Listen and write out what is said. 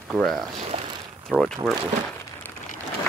Grass. Throw it to where it will.